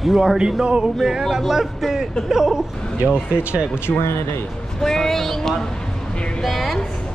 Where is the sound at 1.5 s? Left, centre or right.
Centre.